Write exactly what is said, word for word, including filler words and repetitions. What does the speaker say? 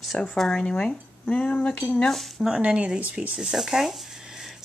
So far anyway. Yeah, I'm looking, nope, not in any of these pieces, okay?